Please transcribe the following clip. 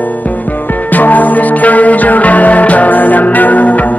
Tandis que je rêve à l'amour.